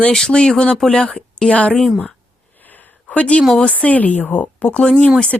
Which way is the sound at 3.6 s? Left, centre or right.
Centre.